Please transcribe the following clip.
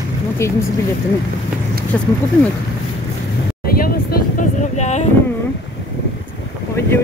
Вот едем с билетами. Сейчас мы купим их. Я вас тоже поздравляю. Ой,